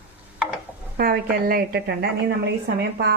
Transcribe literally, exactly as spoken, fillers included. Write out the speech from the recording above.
പാവയ്ക്കെല്ലാം ഇട്ടിട്ടുണ്ട്. ഇനി നമ്മൾ ഈ സമയം പാ